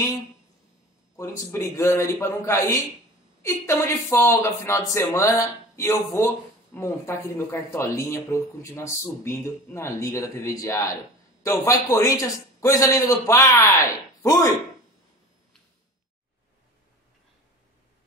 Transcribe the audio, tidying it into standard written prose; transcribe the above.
Corinthians brigando ali para não cair. E tamo de folga final de semana. E eu vou montar aquele meu cartolinha para eu continuar subindo na Liga da TV Diário. Então vai, Corinthians, coisa linda do pai! Fui!